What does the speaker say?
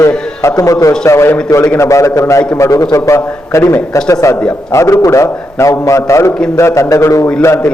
19 ವರ್ಷ ವಯೋಮಿತಿ ಒಳಗಿನ ಬಾಲಕರನ್ನು ಆಯ್ಕೆ ಮಾಡುವಾಗ ಸ್ವಲ್ಪ ಕಡಿಮೆ, ಕಷ್ಟ ಸಾಧ್ಯ. ಆದರೂ ಕೂಡ ನಾವು ತಾಲೂಕಿಂದ ತಂಡಗಳು ಇಲ್ಲ ಅಂತ.